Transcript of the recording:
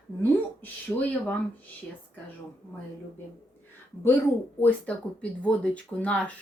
Ну, що я вам ще скажу, мої любі? Беру ось таку підводочку.